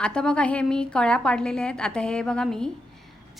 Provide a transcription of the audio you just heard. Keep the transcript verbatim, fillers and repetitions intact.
आता बघा, हे मी कळ्या पाडलेल्या आहेत. आता हे बघा, मी.